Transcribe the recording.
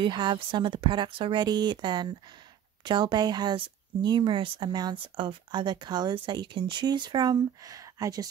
You have some of the products already, then Gelbae has numerous amounts of other colors that you can choose from. I just